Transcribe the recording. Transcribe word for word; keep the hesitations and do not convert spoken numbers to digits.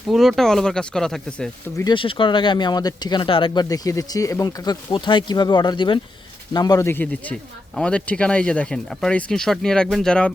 পুরোটা all over কাজ করা থাকতেছে। তো ভিডিও শেষ করার আগে আমি আমাদের ঠিকানাটা আরেকবার দেখিয়ে দিচ্ছি এবং কোথায় কিভাবে অর্ডার দিবেন নাম্বারও দেখিয়ে দিচ্ছি। আমাদের ঠিকানা এই যে দেখেন, আপনারা স্ক্রিনশট নিয়ে রাখবেন যারা।